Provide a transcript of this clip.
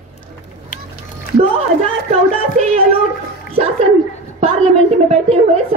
2014 से ये लोग शासन पार्लियामेंट में बैठे हुए।